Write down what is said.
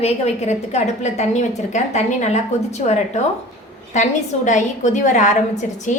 வேக வைக்கிறதுக்கு அடுப்பில் தண்ணி வச்சுருக்கேன். தண்ணி நல்லா கொதிச்சு வரட்டும். தண்ணி சூடாகி கொதி வர ஆரம்பிச்சிருச்சு.